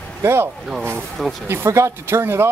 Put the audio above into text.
Bill, No, don't say you forgot to turn it off.